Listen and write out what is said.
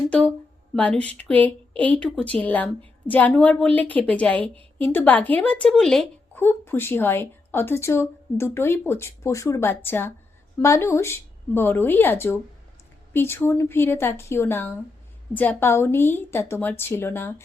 তো মানুষকে এইটুকু চিনলাম, জানোয়ার বললে খেপে যায়, কিন্তু বাঘের বাচ্চা বললে খুব খুশি হয়, অথচ দুটোই পশুর বাচ্চা। মানুষ বড়ই আজব। পিছন ফিরে তাকিও না, যা পাওনি তা তোমার ছিল না।